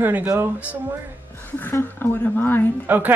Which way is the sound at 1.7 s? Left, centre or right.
Left.